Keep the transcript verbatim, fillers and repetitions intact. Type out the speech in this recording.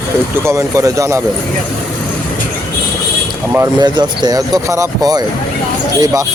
একটু কমেন্ট করে জানাবেন। আমার মেজাজটা এত খারাপ হয় এই বাস।